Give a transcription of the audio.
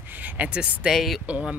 and to stay on